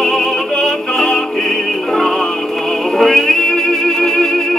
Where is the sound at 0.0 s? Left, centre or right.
Centre.